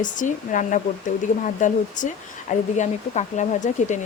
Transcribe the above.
এসেছি রান্না করতে। ওদিকে ভাত ডাল হচ্ছে, আর এদিকে আমি একটু কাঁকলা ভাজা কেটে নিচ্ছি।